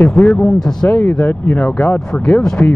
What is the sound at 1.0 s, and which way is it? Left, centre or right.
Speech, left.